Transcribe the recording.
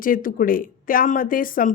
तुकडे त्यामध्ये.